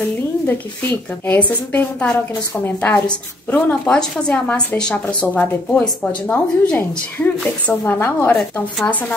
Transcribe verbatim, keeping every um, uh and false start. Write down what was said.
Linda que fica. É, vocês me perguntaram aqui nos comentários: Bruna, pode fazer a massa e deixar pra sovar depois? Pode não, viu, gente? Tem que sovar na hora. Então faça na